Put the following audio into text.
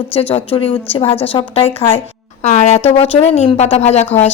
উচ্ছে চচ্চড়ি, উচ্ছে ভাজা সবটাই খায়। আর এত বছরে নিম পাতা ভাজা খাওয়া।